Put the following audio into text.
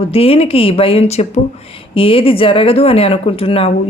దేనికి ఈ భయం చెప్పు? ఏది జరగదు అని అనుకుంటున్నావు?